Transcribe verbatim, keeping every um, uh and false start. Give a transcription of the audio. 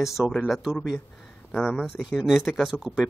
Sobre la turbia, nada más. En este caso ocupé.